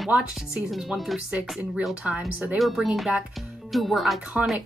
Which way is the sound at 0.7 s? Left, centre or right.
Centre.